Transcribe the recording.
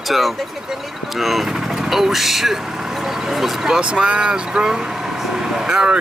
Hotel. Oh shit! Almost bust my ass, bro. Eric.